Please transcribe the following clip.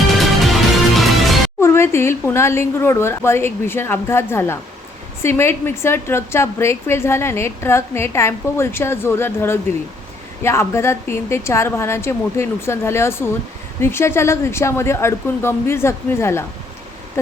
पूर्वेतील Pune link रोडवर दुपारी एक भीषण अपघात झाला. सिमेंट मिक्सर ट्रकचा ब्रेक फेल झाल्याने ट्रकने टेम्पो व रिक्षाला जोरदार धडक दिली. या अपघातात 3 ते 4 वाहनांचे मोठे नुकसान झाले असून रिक्षाचालक रिक्षामध्ये अडकून गंभीर जखमी झाला.